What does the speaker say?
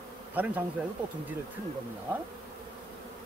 다른 장소에서 또 둥지를 트는 겁니다.